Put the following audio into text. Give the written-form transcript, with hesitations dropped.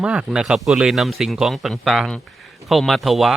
มากนะครับ ก็เลยนำสิ่งของต่างๆ เข้ามาถวา